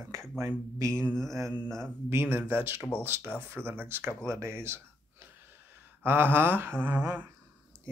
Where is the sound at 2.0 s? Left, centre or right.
Right.